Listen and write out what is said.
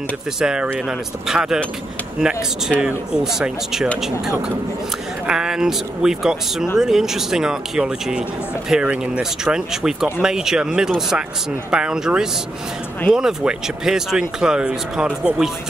Of this area known as the Paddock, next to All Saints Church in Cookham. And we've got some really interesting archaeology appearing in this trench. We've got major Middle Saxon boundaries, one of which appears to enclose part of what we